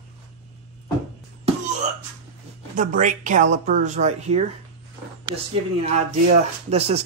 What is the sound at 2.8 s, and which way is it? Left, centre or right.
Speech, right.